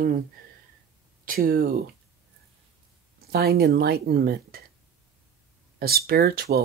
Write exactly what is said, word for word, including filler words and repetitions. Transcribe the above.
To find enlightenment, a spiritual.